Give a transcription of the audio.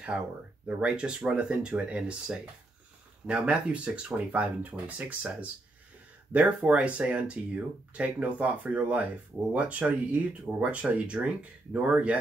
Tower. The righteous runneth into it and is safe. Now Matthew 6:25 and 26 says, Therefore I say unto you, take no thought for your life, well, what shall ye eat, or what shall ye drink, nor yet